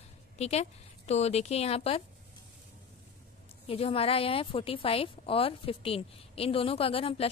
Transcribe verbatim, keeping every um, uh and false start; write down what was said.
ठीक है। तो देखिए यहाँ पर ये जो हमारा आया है फोर्टी फाइव और फिफ्टीन, इन दोनों को अगर हम प्लस।